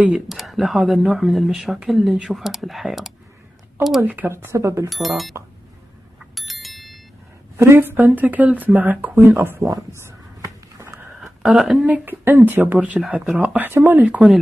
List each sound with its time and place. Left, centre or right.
0.3 s a sound: centre
0.7 s speech: centre
1.1 s speech: centre
4.0 s speech: right
4.3 s speech: right
4.8 s speech: centre
6.1 s bicycle bell: centre
7.5 s speech: right
9.6 s a sound: right
11.5 s speech: centre
11.8 s speech: right